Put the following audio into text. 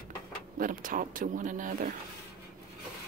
Let them talk to one another.